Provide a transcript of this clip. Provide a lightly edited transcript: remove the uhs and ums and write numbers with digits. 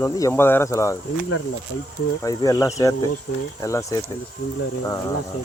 வந்து 80,000 செலவாகுது. ஸ்ப்ரிங்க்லரில் pipe. Pipe எல்லாம் சேர்த்து. ஓஸு. எல்லாம் சேர்த்து. ஸ்ப்ரிங்க்லரு எல்லாம் சேர்த்து.